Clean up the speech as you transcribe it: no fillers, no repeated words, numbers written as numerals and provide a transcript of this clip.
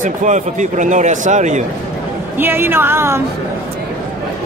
It's important for people to know that side of you. Yeah, you know,